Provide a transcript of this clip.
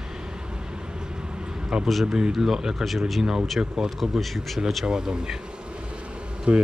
Albo żeby jakaś rodzina uciekła od kogoś i przyleciała do mnie. Tu